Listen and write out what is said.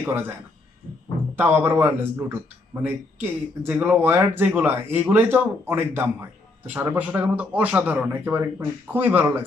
করা যায় না, তাও আবার ওয়্যারলেস ব্লুটুথ। মানে কি যেগুলো ওয়্যার্ড যেগুলো, এইগুলোই তো অনেক দাম হয়। তো 550 টাকার মতো অসাধারণ, একেবারে মানে খুবই ভালো লাগছে।